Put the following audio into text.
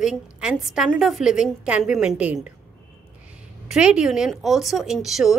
And standard of living can be maintained. Trade union also ensure